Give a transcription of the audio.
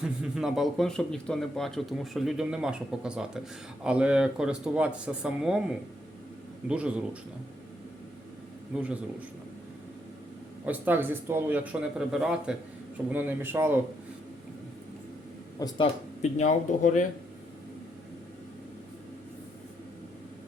На балкон, щоб ніхто не бачив, тому що людям нема що показати. Але користуватися самому дуже зручно. Дуже зручно. Ось так зі столу, якщо не прибирати, щоб воно не мішало, ось так підняв догори.